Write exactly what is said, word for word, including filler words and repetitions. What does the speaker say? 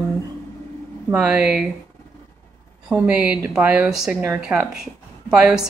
My homemade biosignature cap biosignature.